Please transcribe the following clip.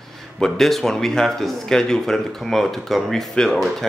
But this one, we have to schedule for them to come out to come refill our tank.